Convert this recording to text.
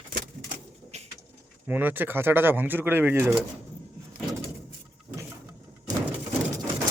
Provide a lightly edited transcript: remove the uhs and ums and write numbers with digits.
মনে হচ্ছে খাঁচা টাচা ভাঙচুর করে বেরিয়ে যাবে।